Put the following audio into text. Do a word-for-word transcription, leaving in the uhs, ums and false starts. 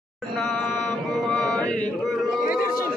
Naam Waheguru.